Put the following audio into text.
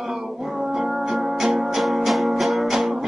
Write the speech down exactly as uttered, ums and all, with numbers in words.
World.